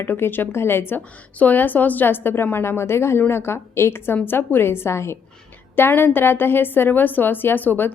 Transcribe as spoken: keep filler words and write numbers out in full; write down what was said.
Ketchup घालायचं. Soya sauce जास्त प्रमाणामध्ये घालू नका, एक चमचा पुरेसा आहे. त्यानंतर आता हे सर्व सॉस यासोबत.